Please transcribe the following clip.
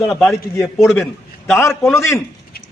বাড়িতে গিয়ে পড়বেন, তার কোনোদিন।